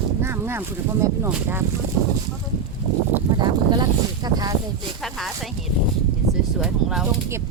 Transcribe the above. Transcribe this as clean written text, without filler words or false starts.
งามงามพุ่นน่ะพ่อแม่พี่น้องจ้า มาดามเพิ่นกำลังเสกคาถาใส่ เสกคาถาใส่เห็ดเห็ดสวยๆของเรา จงเก็บ